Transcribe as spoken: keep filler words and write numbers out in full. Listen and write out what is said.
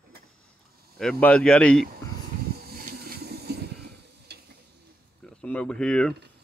Everybody's gotta eat. Got some over here.